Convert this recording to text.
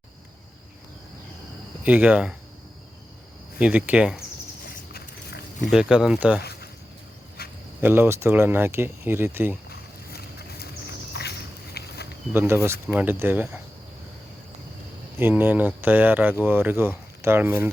ಈಗ ಇದಕ್ಕೆ ಬೇಕಾದಂಥ ಎಲ್ಲ ವಸ್ತುಗಳನ್ನು ಹಾಕಿ ಈ ರೀತಿ ಬಂದೋಬಸ್ತ್ ಮಾಡಿದ್ದೇವೆ. ಇನ್ನೇನು ತಯಾರಾಗುವವರೆಗೂ ತಾಳ್ಮೆಯಿಂದ.